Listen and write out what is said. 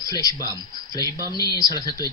Flash bomb. Flash bomb ni salah satu.